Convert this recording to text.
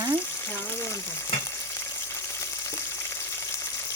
చాలా బాగుంటుంది.